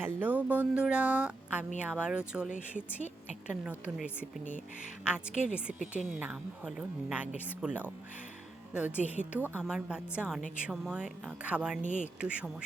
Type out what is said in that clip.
Hello বন্ধুরা, আমি আবারও চলে এসেছি একটা নতুন রেসিপি নিয়ে। আজকের রেসিপিটির নাম হলো নাগেটস পোলাও। তো যেহেতু আমার বাচ্চা অনেক সময় খাবার নিয়ে একটু সমস্যা।